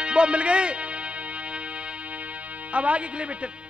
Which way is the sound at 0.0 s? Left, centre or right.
Right.